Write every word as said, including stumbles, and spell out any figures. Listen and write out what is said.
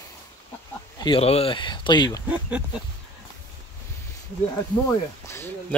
في روائح طيبة. ريحة مويه.